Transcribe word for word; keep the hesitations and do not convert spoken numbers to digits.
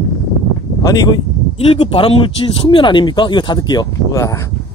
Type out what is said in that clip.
아니, 이거 일 급 발암물질 석면 아닙니까? 이거 닫을게요. 우와.